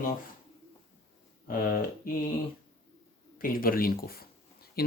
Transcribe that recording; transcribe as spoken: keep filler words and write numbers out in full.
I pięć berlinków. I